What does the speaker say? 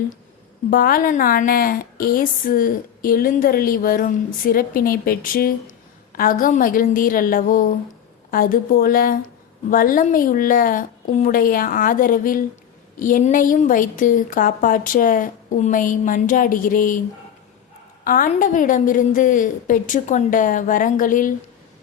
பாலனான இயேசு எழுந்தருளி வரும் சிறப்பினை பெற்று அகமகிழ்ந்தீரல்லவோ? அதுபோல வல்லமையுள்ள உம்முடைய ஆதரவில் என்னையும் வைத்து காப்பாற்ற உம்மை மன்றாடுகிறேன். ஆண்டவரிடமிருந்து பெற்றுக்கொண்ட வரங்களில்.